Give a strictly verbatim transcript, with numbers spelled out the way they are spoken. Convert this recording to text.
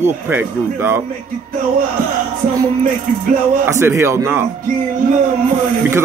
Wolfpack group, dog. I said, hell no. Because